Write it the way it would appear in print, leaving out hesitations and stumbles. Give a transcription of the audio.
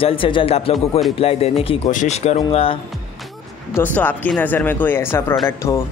जल्द से जल्द आप लोगों को रिप्लाई देने की कोशिश करूँगा। दोस्तों, आपकी नज़र में कोई ऐसा प्रोडक्ट हो।